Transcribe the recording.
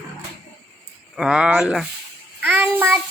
Voilà.